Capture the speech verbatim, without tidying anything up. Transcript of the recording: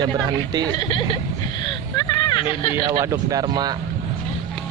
Berhenti. Ini dia Waduk Darma.